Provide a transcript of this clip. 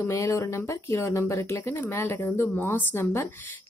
மேலே ஒரு நம்பர், கீழே ஒரு நம்பர் இருக்குல்ல. மேலே இருக்கிறது வந்து மாஸ் நம்பர்,